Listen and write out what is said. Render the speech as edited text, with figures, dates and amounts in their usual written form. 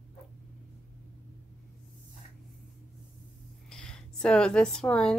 So this one